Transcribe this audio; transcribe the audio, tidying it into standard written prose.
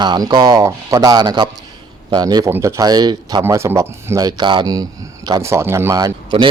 ารก็ได้นะครับ แต่นี้ผมจะใช้ทำไว้สำหรับในการสอนงานไม้ตัวนี้